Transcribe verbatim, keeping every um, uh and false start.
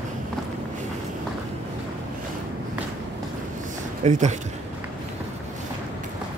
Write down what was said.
En die tachtig.